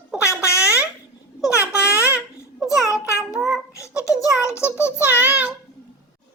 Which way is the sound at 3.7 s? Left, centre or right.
Left.